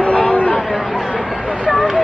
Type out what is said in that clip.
All about it right now.